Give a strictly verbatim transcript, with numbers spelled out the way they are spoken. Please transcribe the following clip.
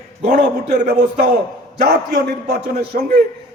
গণভোটের ব্যবস্থাও জাতীয় নির্বাচনের সঙ্গে।